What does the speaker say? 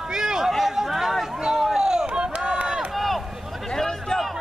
Field. Hey, rise, boys. Rise. Hey, let's go.